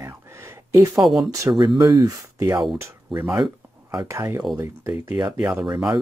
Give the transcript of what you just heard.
Now, if I want to remove the old remote, okay, or the other remote,